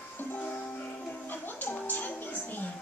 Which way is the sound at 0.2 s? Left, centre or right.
Left.